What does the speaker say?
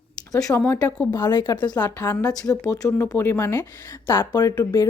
তো সময়টা খুব ভালোই কাটতেছিল, আর ঠান্ডা ছিল প্রচণ্ড পরিমাণে। তারপর একটু বের